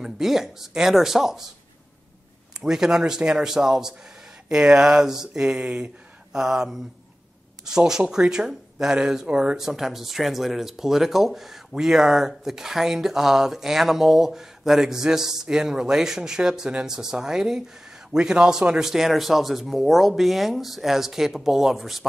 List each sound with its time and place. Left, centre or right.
0.0 s speech: centre
2.6 s speech: centre